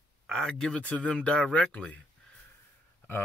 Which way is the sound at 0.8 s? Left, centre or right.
Left.